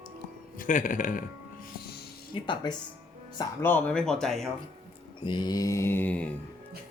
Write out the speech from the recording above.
นี่ตัดไปสามรอบไม่พอใจครับ นี่